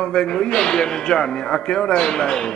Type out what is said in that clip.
Non vengo io, viene Gianni. A che ora è l'aereo?